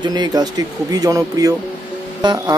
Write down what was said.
জন্য এই গাছটি খুবই জনপ্রিয়।